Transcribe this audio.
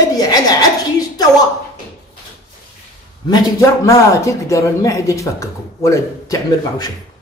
الذي على عرشه استوى. ما تقدر المعدة تفككه ولا تعمل معه شيء.